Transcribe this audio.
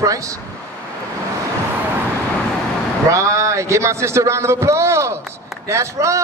Christ? Right. Give my sister a round of applause. That's right.